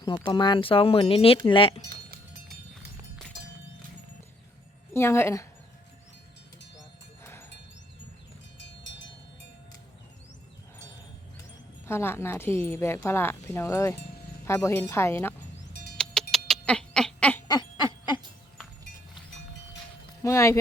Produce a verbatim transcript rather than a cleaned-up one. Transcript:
งบประมาณสองหมื่นนิดๆนี่แหละ อิหยังเฮ้ยนะ ภาระหน้าที่แบกภาระพี่น้องเอ้ยไผบ่เห็นไผเนาะ เมื่อย